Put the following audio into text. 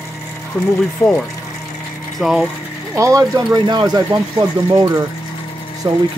for moving forward. So all I've done right now is I've unplugged the motor so we